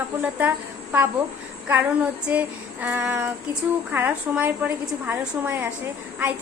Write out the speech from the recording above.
সফলতা পাবো। কারণ হচ্ছে কিছু খারাপ সময়ের পরে কিছু ভালো সময় আসে। আই.